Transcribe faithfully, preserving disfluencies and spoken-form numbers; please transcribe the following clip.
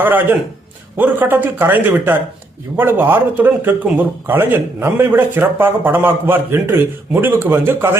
நாகராஜன் ஒரு கட்டத்தில் கரைந்து விட்டார். இவ்வளவு ஆர்வத்துடன் கேட்கும் ஒரு கலைஞன் நம்மை விட சிறப்பாக படமாக்குவார் என்று முடிவுக்கு வந்து கதை.